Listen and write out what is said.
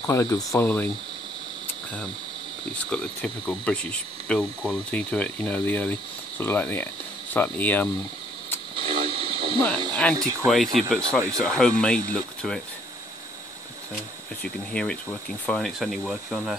Quite a good following. It's got the typical British build quality to it, you know, the early sort of like the slightly not antiquated but slightly sort of homemade look to it. But as you can hear, it's working fine. It's only working on a